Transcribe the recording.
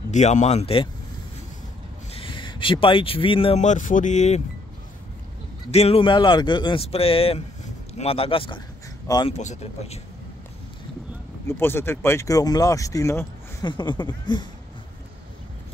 Diamante. Și pe aici vin mărfuri din lumea largă înspre Madagascar. A, nu pot să trec pe aici. Nu pot să trec pe aici că e o mlaștină.